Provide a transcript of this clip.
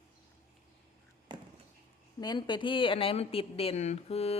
เน้นไปที่อันไหนมันติดเด่นคือ